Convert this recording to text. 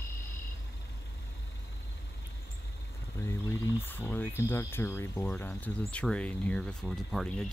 Probably waiting for the conductor to reboard onto the train here before departing again.